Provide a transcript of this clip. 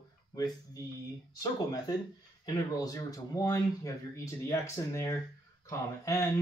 With the circle method, integral 0 to 1, you have your e to the x in there, comma n.